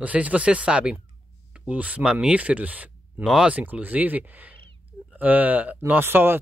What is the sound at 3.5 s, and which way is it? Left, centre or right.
Speech, right.